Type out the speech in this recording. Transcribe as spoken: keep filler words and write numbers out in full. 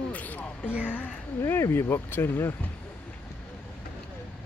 Yeah. Yeah, you booked in, yeah.